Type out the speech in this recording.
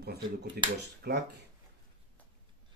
On prend ça de côté gauche, clac.